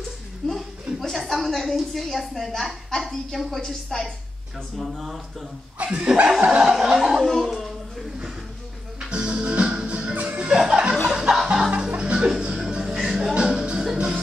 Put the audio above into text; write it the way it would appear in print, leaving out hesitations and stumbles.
Ну, вот сейчас самое, наверное, интересное, да? А ты кем хочешь стать? Космонавтом.